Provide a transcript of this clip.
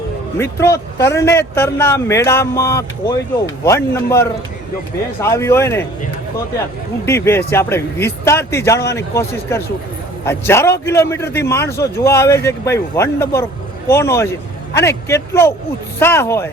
મિત્રો, તરણેતરના મેળામાં કોઈ જો વન નંબર જો ભેંસ આવી હોય ને તો ત્યાં કુંઢી ભેંસ છે. આપણે વિસ્તારથી જાણવાની કોશિશ કરશું. હજારો કિલોમીટરથી માણસો જોવા આવે છે કે ભાઈ, વન નંબર કોણ હોય છે અને કેટલો ઉત્સાહ હોય.